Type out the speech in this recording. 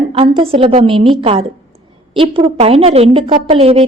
అంత సులభమేమీ కాదు. ఇప్పుడు పైన రెండు కప్పలు ఏవైతే